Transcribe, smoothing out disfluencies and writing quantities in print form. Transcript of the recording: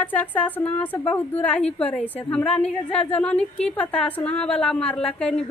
चक से असनाहा से बहुत दूरा ही पड़ै छै। हमरा नी जनानी की पता असनाहा वाला मारलकै।